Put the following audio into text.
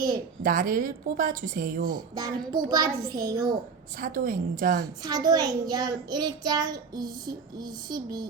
나를 뽑아주세요. 나를 뽑아주세요. 사도행전 사도행전 1장 22.